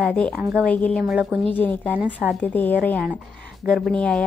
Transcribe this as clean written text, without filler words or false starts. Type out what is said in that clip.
കൂടാതെ അംഗവൈകല്യമുള്ള കുഞ്ഞു ജനിക്കാനും സാധ്യതയേറെയാണ്. ഗർഭിണിയായ